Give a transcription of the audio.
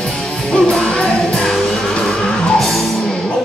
Right now.